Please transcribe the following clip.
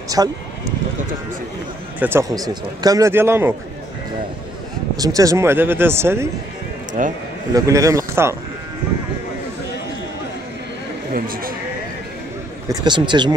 شحال؟ 53 كاملة ديال لانوك. واش متجمع دابا دازت هذه؟ ها؟ ولا قول لي غير من القطاع. ما فهمتكش. قلت لك اش متجمع.